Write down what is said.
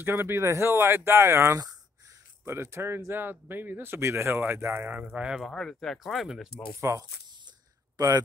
Going to be the hill I die on, but it turns out maybe this will be the hill I die on if I have a heart attack climbing this mofo. But